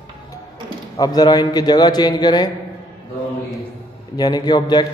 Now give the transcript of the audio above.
अब ज़रा इनकी जगह चेंज करें, यानी कि ऑब्जेक्ट।